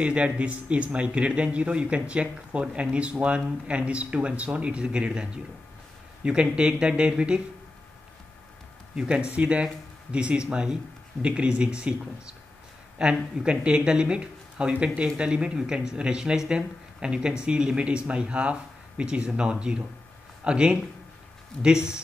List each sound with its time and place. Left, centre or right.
0.0 s speech: right
8.9 s speech: right
13.0 s speech: centre